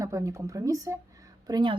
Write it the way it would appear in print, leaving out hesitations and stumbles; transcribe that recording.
На певні компроміси, прийняти.